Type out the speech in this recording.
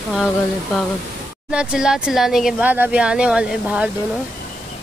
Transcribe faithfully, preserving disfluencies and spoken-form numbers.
पागल है पागल। इतना चिल्ला चिल्लाने के बाद अभी आने वाले बाहर दोनों।